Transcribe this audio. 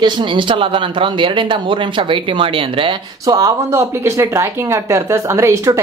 Install ಆದ ನಂತರ ಒಂದು 2 ರಿಂದ 3 ನಿಮಿಷ ವೆಯ್ಟ್ ಮಾಡಿ ಅಂದ್ರೆ ಸೊ ಆ ಒಂದು ಅಪ್ಲಿಕೇಶನ್ ಟ್ರ್ಯಾಕಿಂಗ್ ಆಗ್ತಾ ಇರುತ್ತೆ. ಅಂದ್ರೆ ಇಷ್ಟು.